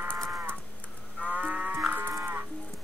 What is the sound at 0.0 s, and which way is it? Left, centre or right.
Livestock, right.